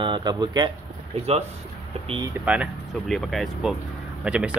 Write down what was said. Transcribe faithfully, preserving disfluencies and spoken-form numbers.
Cover cap exhaust tepi depan lah. So boleh pakai sport macam biasa.